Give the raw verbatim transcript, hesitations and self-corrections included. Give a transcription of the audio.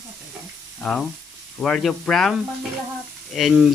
Oh, where you from? And.